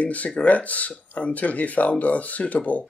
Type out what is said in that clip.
Cigarettes until he found a suitable.